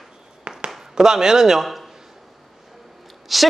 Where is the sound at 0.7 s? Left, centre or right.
Centre.